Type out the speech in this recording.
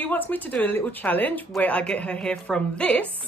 She wants me to do a little challenge where I get her hair from this.